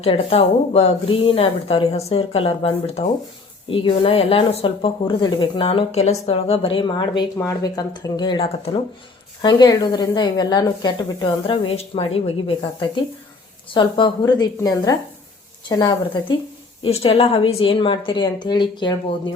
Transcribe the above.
ಕೆಡ್ತಾವು, green ಆಗಿಬಿಡ್ತಾವೆ ರೀ, ಹಸಿರು colour ಬಂದುಬಿಡ್ತಾವು. ಈಗ ಇವನ್ನ ಎಲ್ಲಾನು ಸ್ವಲ್ಪ ಹುರಿದಿಡ್ಬೇಕು. ನಾನು ಕೆಲಸದೊಳಗೆ ಬರೀ ಮಾಡ್ಬೇಕು ಮಾಡ್ಬೇಕಂತ ಹಾಗೆ ಇಡಾಕತ್ತನು. ಹಾಗೆ ಇಡೋದ್ರಿಂದ ಇವೆಲ್ಲಾನು ಕೆಟ್ಟು ಬಿಟ್ಟು ಅಂದ್ರೆ ವೇಸ್ಟ್ ಮಾಡಿ ಒಗಿಬೇಕಾಗ್ತೈತಿ. ಸ್ವಲ್ಪ ಹುರಿದಿಟ್ನಿ ಅಂದ್ರೆ ಚೆನ್ನಾಗಿ ಬರ್ತೈತಿ. ಇಷ್ಟೆಲ್ಲ ಹವೀಜ್ ಏನು ಮಾಡ್ತೀರಿ ಅಂಥೇಳಿ ಕೇಳ್ಬೋದು ನೀವು.